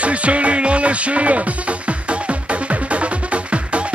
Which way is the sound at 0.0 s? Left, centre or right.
Right.